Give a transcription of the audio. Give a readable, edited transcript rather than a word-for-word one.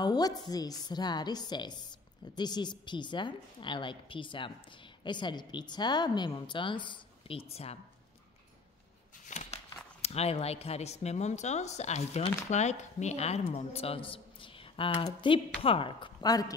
What's this? რა არის ეს? This is pizza. I like pizza. ეს არის პიცა, მე მომწონს პიცა. I like არის მე მომწონს, I don't like მე არ მომწონს. The park, პარკი.